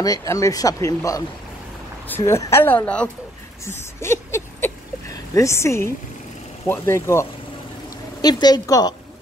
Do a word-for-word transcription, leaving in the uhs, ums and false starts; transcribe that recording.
I'm a, I'm a shopping bag. Hello, love. Let's see what they got. If they got.